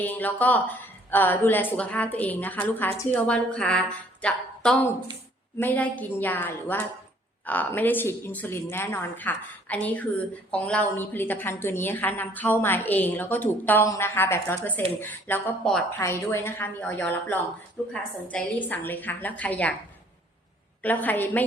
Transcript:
งแล้วก็ ดูแลสุขภาพตัวเองนะคะ ลูกค้าเชื่อว่าลูกค้าจะต้อง ไม่ได้กินยาหรือว่า ไม่ได้ฉีดอินซูลินแน่นอนค่ะ อันนี้คือของเรามีผลิตภัณฑ์ตัวนี้นะคะนำเข้ามาเองแล้วก็ถูกต้องนะคะแบบ 100%แล้วก็ปลอดภัยด้วยนะคะ มีอย.รับรอง ลูกค้าสนใจรีบสั่งเลยค่ะ แล้วใครไม่